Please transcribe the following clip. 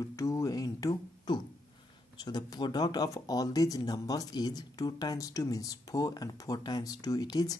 2 into 2. So the product of all these numbers is 2 times 2 means 4, and 4 times 2 it is